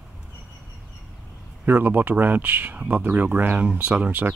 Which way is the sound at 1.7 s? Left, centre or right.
Right.